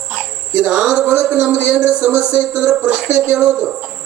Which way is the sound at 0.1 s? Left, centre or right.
Centre.